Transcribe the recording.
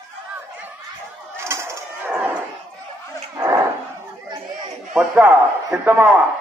Botsa సిద్ధమామ.